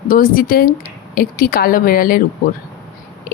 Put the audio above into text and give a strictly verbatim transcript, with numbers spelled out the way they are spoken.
দোষ দিতেন একটি কালো বেড়ালের উপর।